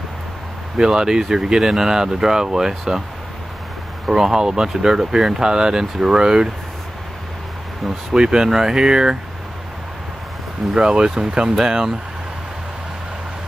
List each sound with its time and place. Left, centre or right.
0.7 s speech: centre
4.1 s speech: centre
8.1 s speech: right
10.7 s speech: right